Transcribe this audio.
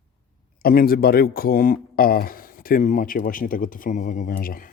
A między baryłką a tym macie właśnie tego teflonowego węża.